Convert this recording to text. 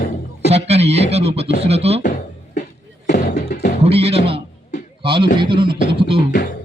చక్కని ఏకరూప దుస్తులతో కుడి ఎడమ కాలు చేతులను కదుపుతూ.